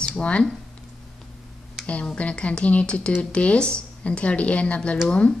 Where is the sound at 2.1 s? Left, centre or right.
Left.